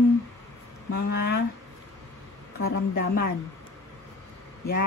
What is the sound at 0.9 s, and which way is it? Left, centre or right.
Speech, left.